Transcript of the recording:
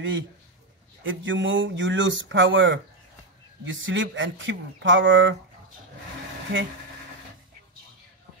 If you move, you lose power. You sleep and keep power. Okay.